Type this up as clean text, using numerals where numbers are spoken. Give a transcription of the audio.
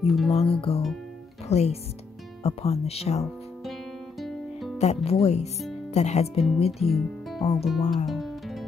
you long ago placed upon the shelf. That voice that has been with you all the while.